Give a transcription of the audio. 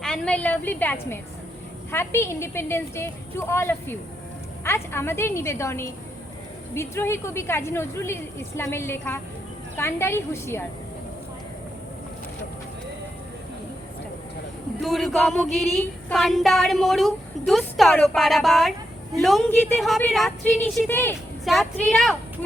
And my lovely batchmates. Happy Independence Day to all of you. আজ আমাদের নিবেদনে বিদ্রোহী কবি কাজী নজরুল ইসলামের লেখা কান্ডারি হুঁশিয়ার। দুর্গমগিরি কান্ডার মরু দুস্তর পারাবার, লঙ্ঘিতে হবে রাত্রি নিশীথে যাত্রীরা।